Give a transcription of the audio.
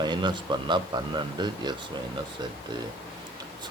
Minus பண்ணால் 12 X minus 8.